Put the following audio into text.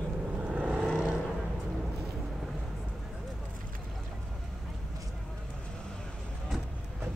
(no speech)